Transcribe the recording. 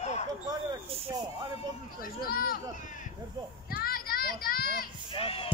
Коко, айде бе, Коко! Айде, Богница, Илия, мини отзад. Бързо! Дай, дай, дай!